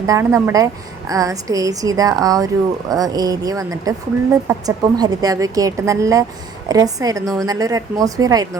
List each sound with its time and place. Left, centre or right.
0.0 s a woman's voice: centre